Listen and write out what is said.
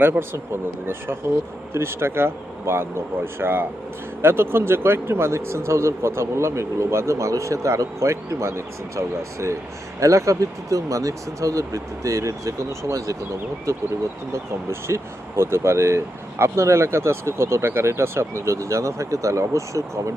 2.5% প্রণোদনা সহ 30 টাকা 52 পয়সা। এতক্ষণ যে কয়েকটি মানি এক্সচেঞ্জ হাউসের কথা বললাম, এগুলো বাদে মালয়েশিয়াতে আরও কয়েকটি money exchange house আছে। এলাকা ভিত্তিতে এবং মানি এক্সচেঞ্জ হাউসের ভিত্তিতে এই রেট যে কোনো সময় যে কোনো মুহূর্তে পরিবর্তন বা কম বেশি হতে পারে। আপনার এলাকাতে আজকে কত টাকা রেট আছে আপনার যদি জানা থাকে তাহলে অবশ্যই কমেন্ট।